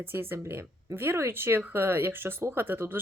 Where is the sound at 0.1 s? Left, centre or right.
Right.